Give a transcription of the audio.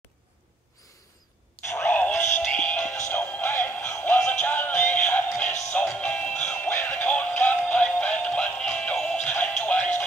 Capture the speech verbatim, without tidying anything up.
Frosty the Snowman was a jolly happy soul, with a corncob pipe and a button nose and two eyes.